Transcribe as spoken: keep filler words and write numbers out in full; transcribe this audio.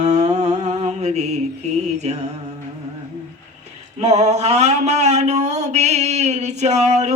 নাম রেখে যায়। মহামানবের চরণ।